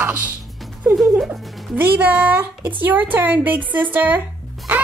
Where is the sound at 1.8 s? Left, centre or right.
Centre.